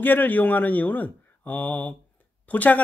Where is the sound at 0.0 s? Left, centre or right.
Left.